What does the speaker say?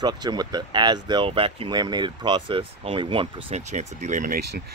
Construction with the Azdel vacuum laminated process, only 1% chance of delamination.